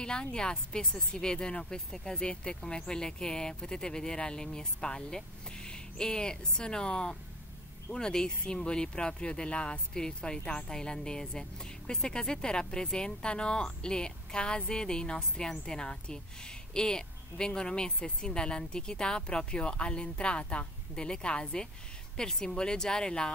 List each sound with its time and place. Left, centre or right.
0.0 s speech: centre